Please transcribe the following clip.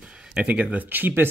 I think at the cheapest